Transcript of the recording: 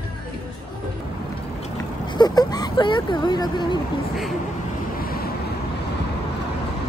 これよく Vlog で見るピース。